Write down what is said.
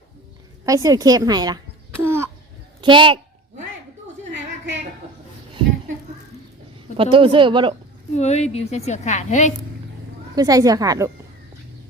ไปซื้อเคฟให้ล่ะ แขก เฮ้ยประตูชื่อให้ว่าแขก ประตูซื้อบ่ลูก เฮ้ยบิวใส่เสื้อขาดเฮ้ย คือใส่เสื้อขาดลูก